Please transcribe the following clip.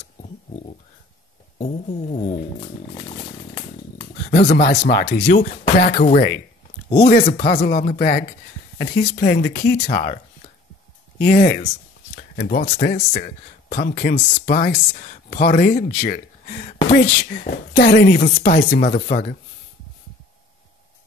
Ooh. Ooh. Those are my Smarties. You back away. Ooh, there's a puzzle on the back. And he's playing the keytar. Yes. And what's this? Pumpkin spice porridge. Bitch, that ain't even spicy, motherfucker.